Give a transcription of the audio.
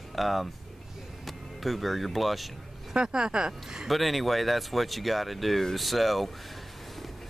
Pooh Bear, you're blushing. But anyway, that's what you got to do. So.